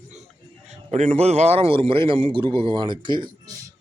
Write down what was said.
அப்படின்னும் போது வாரம் ஒரு முறை நம் குரு பகவானுக்கு.